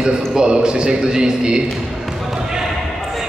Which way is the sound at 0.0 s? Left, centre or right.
Centre.